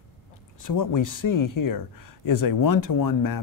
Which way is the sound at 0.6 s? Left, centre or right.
Left.